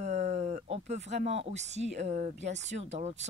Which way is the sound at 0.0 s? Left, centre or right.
Right.